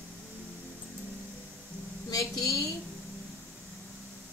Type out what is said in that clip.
Mickey.